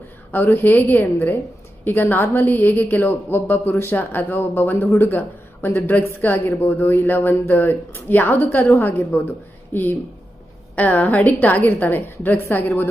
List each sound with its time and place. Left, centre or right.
0.3 s speech: left
2.5 s speech: left